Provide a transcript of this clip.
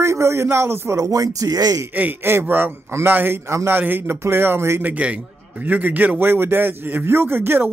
$3 million for the wing T. Hey, bro. I'm not hating the player. I'm hating the game. If you could get away with that, if you could get away.